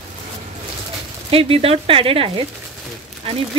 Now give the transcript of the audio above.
हे without padded आहेत आणि.